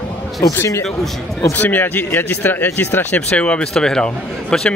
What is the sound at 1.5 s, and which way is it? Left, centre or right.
Speech, left.